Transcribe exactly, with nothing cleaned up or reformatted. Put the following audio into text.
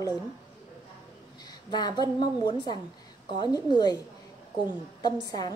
Lớn. Và Vân mong muốn rằng có những người cùng tâm sáng.